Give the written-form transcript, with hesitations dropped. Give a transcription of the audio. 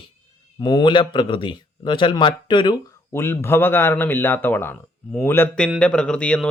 മൂലപ്രകൃതി എന്ന് വെച്ചാൽ മറ്റൊരു ഉത്ഭവ കാരണമില്ലാത്തവളാണ്. മൂലത്തിന്റെ പ്രകൃതി എന്ന്.